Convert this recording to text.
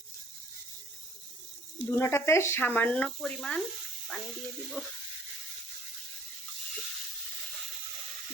দুটোটাতে সামান্য পরিমাণ পানি দিয়ে দিব।